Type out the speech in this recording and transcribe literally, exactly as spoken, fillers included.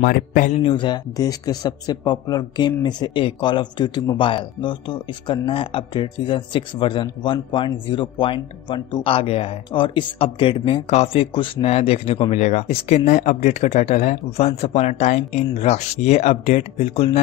हमारे पहली न्यूज है देश के सबसे पॉपुलर गेम में से एक call of duty mobile. दोस्तों इसका नया update season six version one point zero point one two आ गया है और इस अपडेट में काफी कुछ नया देखने को मिलेगा। इसके नए अपडेट का टाइटल है once upon a time in Rust। ये अपडेट बिल्कुल नया।